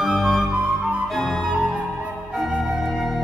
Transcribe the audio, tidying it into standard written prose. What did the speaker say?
(no speech)